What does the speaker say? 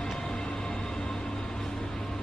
(no speech)